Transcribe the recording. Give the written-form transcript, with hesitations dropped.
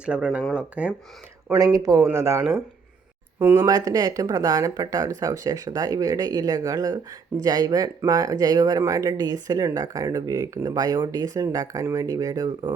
വ്രണങ്ങളൊക്കെ ഉണങ്ങിപ്പോകുന്നതാണ്. ഉങ്ങുമരത്തിന്റെ ഏറ്റവും പ്രധാനപ്പെട്ട ഒരു സവിശേഷത ഇവയുടെ ഇലകൾ ജൈവപരമായിട്ടുള്ള ഡീസൽ ഉണ്ടാക്കാനായിട്ട് ഉപയോഗിക്കുന്നു. ബയോ ഡീസൽ ഉണ്ടാക്കാൻ വേണ്ടി ഇവയുടെ